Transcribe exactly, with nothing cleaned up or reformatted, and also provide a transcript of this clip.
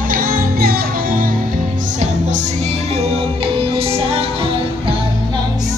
San Basilio tungo sa altar ng